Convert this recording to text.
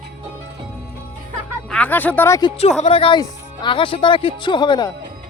আকাশের দ্বারা কিচ্ছু হবে না গাইস, আকাশের দ্বারা কিচ্ছু হবে না।